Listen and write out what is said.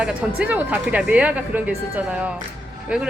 전체적으로 다 그냥 내야가 그런 게 있었잖아요. 왜 그래?